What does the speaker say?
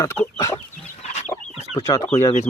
Спочатку я візьму.